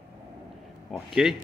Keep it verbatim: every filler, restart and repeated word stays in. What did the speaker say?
Ok?